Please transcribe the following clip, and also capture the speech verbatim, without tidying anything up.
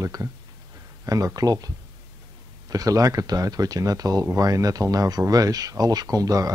En dat klopt. Tegelijkertijd, wat je net al, waar je net al naar verwees, alles komt daar.